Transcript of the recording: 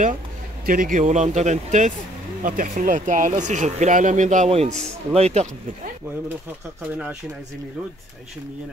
Tiri gi Hulanda ra nettat, ad t-iḥfeḍ Allah taɛala, s ij Rebbi lɛalamin d arwa-ines. Allah yetqebbel. Lmuhim, ruxa qa din Ɛicin Ɛizi Milud, Ɛicin 100.